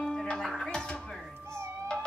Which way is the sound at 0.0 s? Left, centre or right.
Centre.